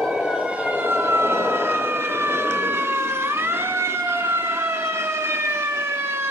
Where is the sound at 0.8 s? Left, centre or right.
Right.